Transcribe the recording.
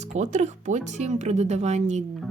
З котрих потім при додаванні